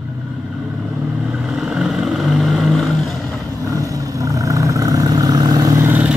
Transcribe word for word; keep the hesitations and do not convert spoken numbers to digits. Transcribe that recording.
(no speech)